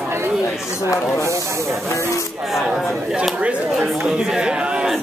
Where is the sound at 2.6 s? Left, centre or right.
Centre.